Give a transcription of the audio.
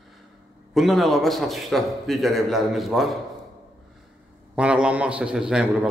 Bundan əlavə satışda digər evlərimiz var. Maraqlanmaq istəsəz zəng vurub.